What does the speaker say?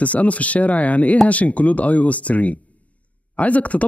تسأله في الشارع يعني إيه hash include iostream. عايزك تطبق.